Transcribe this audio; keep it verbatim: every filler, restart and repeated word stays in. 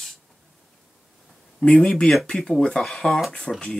May we be a people with a heart for Jesus.